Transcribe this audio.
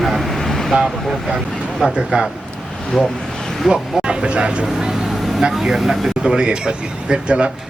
งานตามโครงการราชการ รวมร่วมมอบกับประชาชน นักเรียนนักศึกษาตัวเอกประสิทธิ์เพชรรัตน์